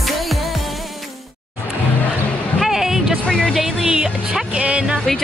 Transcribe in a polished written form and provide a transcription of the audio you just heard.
Hey, just for your daily check-in, we